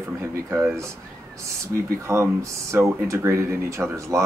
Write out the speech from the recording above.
From him because we've become so integrated in each other's lives.